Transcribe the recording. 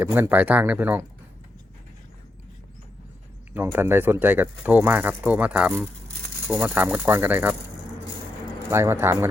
ก็บเงินปลายทางนะพี่น้อง น้องท่านใดสนใจก็โทรมาครับ โทรมาถามกันก่อนก็ได้ครับ ไลน์มาถามกัน